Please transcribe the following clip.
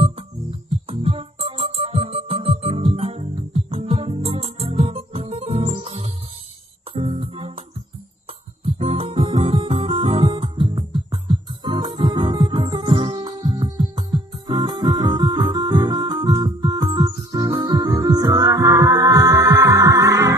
Soar high.